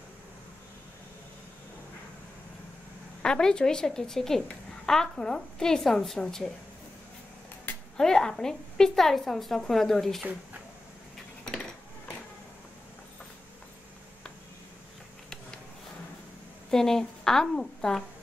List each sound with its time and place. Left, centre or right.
3.2 s a woman's voice: centre
8.0 s a woman's voice: centre
16.7 s a woman's voice: centre